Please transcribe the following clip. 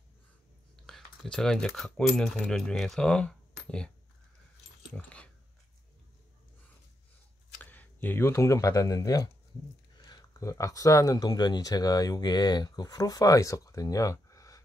제가 이제 갖고 있는 동전 중에서, 예, 이렇게, 예, 요 동전 받았는데요. 그 악수하는 동전이 제가 요게 그 프로파 있었거든요.